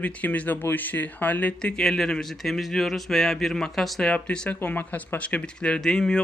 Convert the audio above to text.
Bitkimizde bu işi hallettik. Ellerimizi temizliyoruz veya bir makasla yaptıysak o makas başka bitkilere değmiyor.